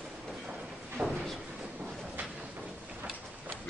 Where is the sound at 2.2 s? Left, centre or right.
Right.